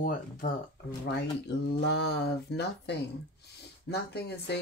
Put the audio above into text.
The right love. Nothing. Nothing is